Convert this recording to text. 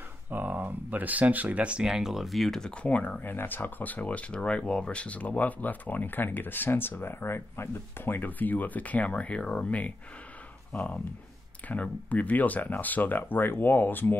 But essentially, that's the angle of view to the corner, and that's how close I was to the right wall versus the left wall, and you can kind of get a sense of that, right? The point of view of the camera here, or me, kind of reveals that now. So that right wall is more.